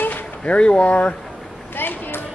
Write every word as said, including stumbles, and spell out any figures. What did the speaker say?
Here you are. Thank you.